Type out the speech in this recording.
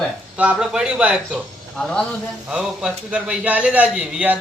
તો આપણે પડ્યું બાઈક તો. હાલવાનું છે. હવે 25,000 પૈસા આલી દાજી વ્યાજ.